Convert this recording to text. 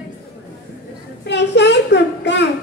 Pressure cooker.